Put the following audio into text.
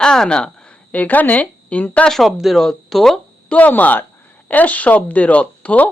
আনা। এখানে ইনতা শব্দের অর্থ তোমার, এস শব্দের অর্থ